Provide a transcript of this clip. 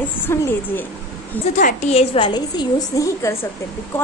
सुन लीजिए, तो 30 एज वाले इसे यूज़ नहीं कर सकते।